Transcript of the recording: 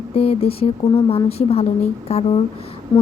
দেশের কোনো মানুষই ভালো নেই, কারোর।